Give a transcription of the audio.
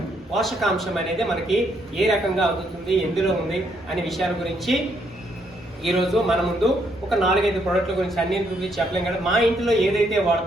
పోషకాంశం అనేది మనకి ఏ రకంగా అందుతుంది, ఎందులో ఉంది అనే విషయాల గురించి ఈరోజు మన ముందు ఒక 4-5 ప్రొడక్ట్ల గురించి అన్ని గురించి చెప్పలేం కదా. మా ఇంట్లో ఏదైతే వాడుతామో.